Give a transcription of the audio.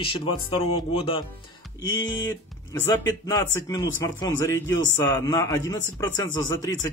2022 года. И за 15 минут смартфон зарядился на 11%, за 30